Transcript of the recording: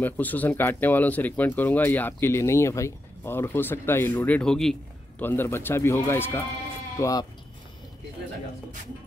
मैं खुसूसन काटने वालों से रिकमेंड करूँगा, ये आपके लिए नहीं है भाई। और हो सकता है ये लोडेड होगी तो अंदर बच्चा भी होगा इसका, तो आप।